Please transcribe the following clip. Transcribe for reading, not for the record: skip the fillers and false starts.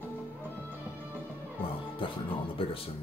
Well, definitely not on the bigger sim.